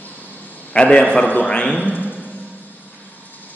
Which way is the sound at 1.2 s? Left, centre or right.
Left.